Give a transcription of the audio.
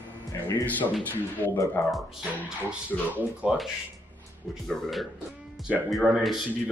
And we needed something to hold that power. So we toasted our old clutch, which is over there. So yeah, we run a CDW